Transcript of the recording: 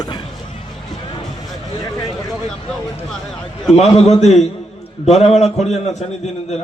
મા ભગવતી ઢોરાવાળા ખોડિયારના સાનિધ્યની અંદર.